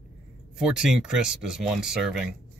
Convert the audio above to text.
14 crisp is one serving.